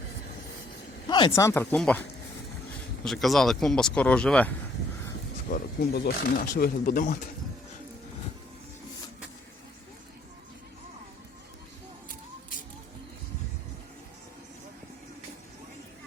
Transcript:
Ну і центр, клумба. Вже казали, клумба скоро оживе. Скоро клумба зовсім інакший вигляд буде мати.